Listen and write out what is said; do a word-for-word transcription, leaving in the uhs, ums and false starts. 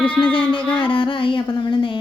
കൃഷ്ണ ജയന്തിയൊക്കെ വരാറായി. അപ്പോൾ നമ്മൾ.